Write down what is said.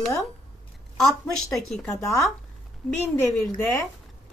60 dakikada 1000 devirde.